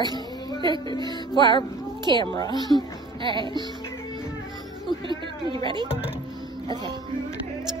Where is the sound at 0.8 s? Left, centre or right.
Centre.